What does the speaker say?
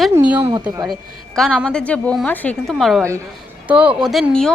নিয়ম হতে পারে, কারণ আমাদের যে বৌমা সে কিন্তু মারোয়ারি, তো ওদের নিয়ম।